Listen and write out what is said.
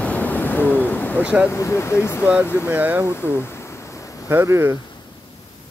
तो और शायद मुझे लगता है इस बार जब मैं आया हूँ तो हर।